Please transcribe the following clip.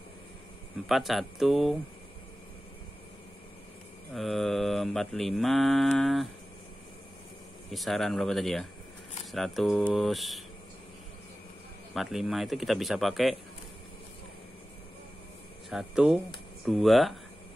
41 45, kisaran berapa tadi ya? 145 itu kita bisa pakai 1 2.